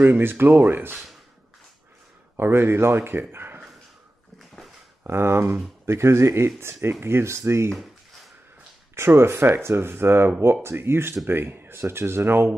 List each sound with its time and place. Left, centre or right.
0.0 s speech: right
2.3 s speech: right
5.0 s speech: right
8.9 s speech: right